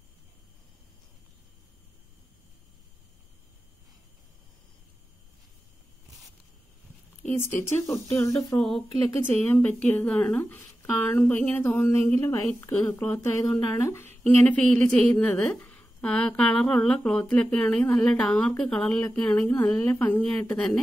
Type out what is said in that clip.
ഈ സ്റ്റിച്ച് കുട്ടികളുടെ ഫ്രോക്കിലൊക്കെ ചെയ്യാൻ പറ്റിയതാണ്. കാണുമ്പോൾ ഇങ്ങനെ തോന്നുന്നെങ്കിലും വൈറ്റ് ക്ലോത്ത് ആയതുകൊണ്ടാണ് ഇങ്ങനെ ഫീൽ ചെയ്യുന്നത്. കളറുള്ള ക്ലോത്തിലൊക്കെ ആണെങ്കിൽ, നല്ല ഡാർക്ക് കളറിലൊക്കെ ആണെങ്കിൽ നല്ല ഭംഗിയായിട്ട് തന്നെ.